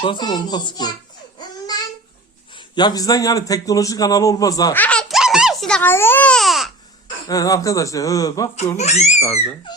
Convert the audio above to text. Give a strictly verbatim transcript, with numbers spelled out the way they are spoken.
Nasıl olmaz ki? Ben Ya bizden yani teknoloji kanalı olmaz ha. Arkadaşlar. Evet arkadaşlar hı, bak gördün zil çıkardı.